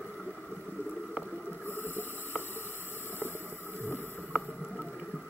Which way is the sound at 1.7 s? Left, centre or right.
Right.